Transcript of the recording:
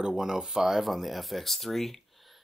To 105 on the FX3.